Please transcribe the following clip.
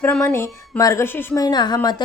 प्रमाणे मार्गशीर्ष महिना हा माता.